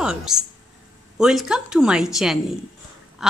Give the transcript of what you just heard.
Welcome to my channel.